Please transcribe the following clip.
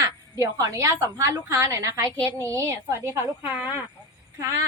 เดี๋ยวขออนุญาตสัมภาษณ์ลูกค้าหน่อยนะคะเคสนี้ สวัสดีค่ะลูกค้า ค่ะ